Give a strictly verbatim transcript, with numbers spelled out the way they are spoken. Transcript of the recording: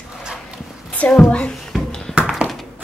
So.